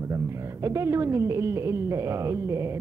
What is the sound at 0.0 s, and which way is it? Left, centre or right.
A woman's voice, right.